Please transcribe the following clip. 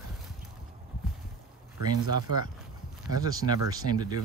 Greens off of it. I just never seem to do